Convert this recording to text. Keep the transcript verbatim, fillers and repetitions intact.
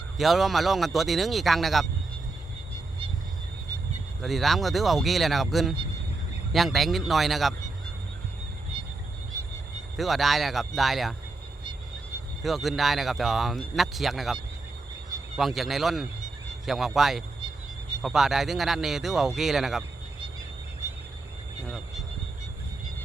เดี๋ยวเรามาลองกันตัวที่หนึ่งอีกครั้งนะครับ ตัวที่สามก็ถือว่าโอเคเลยนะครับขึ้น ยังแต่งนิดหน่อยนะครับ ถือว่าได้เลยครับได้เลย ถือว่าขึ้นได้นะครับแต่ว่านักเฉียกนะครับ วางเฉียกในล้นเฉียกวางไฟ เขาป่าได้ถึงขนาดนี้ถือว่าโอเคเลยนะครับ นะครับ